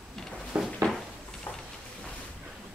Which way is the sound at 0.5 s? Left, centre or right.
Centre.